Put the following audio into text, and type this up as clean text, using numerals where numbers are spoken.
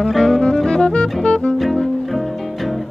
(no speech)